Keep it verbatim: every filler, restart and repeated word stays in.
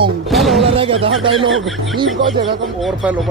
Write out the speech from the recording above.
पहले वाला रह गया था डायलॉग, ये का जगह कम और पहले।